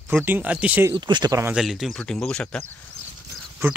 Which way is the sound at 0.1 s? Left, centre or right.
Right.